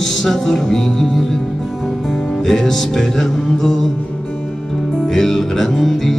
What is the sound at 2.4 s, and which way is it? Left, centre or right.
Music, centre.